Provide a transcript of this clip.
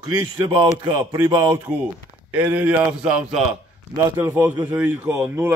Kličite Bavtka pri Bavtku, Eden samca na telefonsko številko.